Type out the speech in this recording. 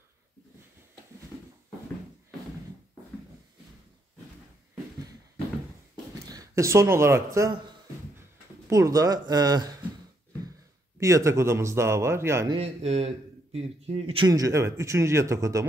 Ve son olarak da burada bir yatak odamız daha var. Yani 1, 2, üçüncü, evet, üçüncü yatak odamız.